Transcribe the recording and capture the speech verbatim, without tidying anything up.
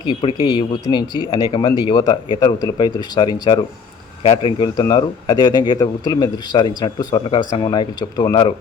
ఇప్పటికే ఈ వృత్తి నుంచి అనేక మంది యువత ఇతర వృత్తులపై దృష్టి సారించారు. క్యాటరింగ్కి వెళ్తున్నారు. అదేవిధంగా ఇతర వృత్తుల మీద దృష్టి సారించినట్టు స్వర్ణకార సంఘం నాయకులు చెబుతూ ఉన్నారు.